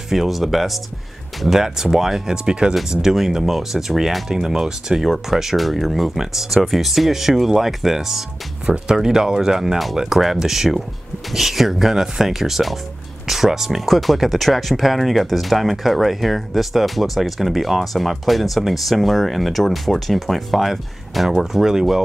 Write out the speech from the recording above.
Feels the best. That's why. It's because it's doing the most. It's reacting the most to your pressure or your movements. So if you see a shoe like this for $30 at an outlet, grab the shoe. You're gonna thank yourself. Trust me. Quick look at the traction pattern. You got this diamond cut right here. This stuff looks like it's gonna be awesome. I played in something similar in the Jordan 14.5 and it worked really well.